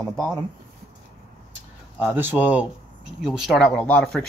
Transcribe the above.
On the bottom. You'll start out with a lot of friction.